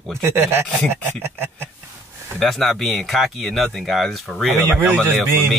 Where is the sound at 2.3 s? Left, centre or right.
Centre.